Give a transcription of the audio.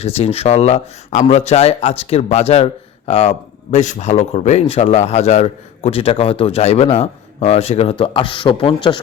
এসেছে। ইনশাআল্লাহ আমরা চাই আজকের বাজার বেশ ভালো করবে ইনশাআল্লাহ। হাজার কোটি টাকা হয়তো যাইবে না, সেখানে হয়তো 850।